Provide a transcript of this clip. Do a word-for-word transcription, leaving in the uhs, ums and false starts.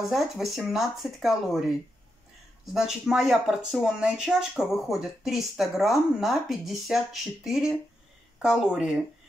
Восемнадцать калорий. Значит, моя порционная чашка выходит триста грамм на пятьдесят четыре калории.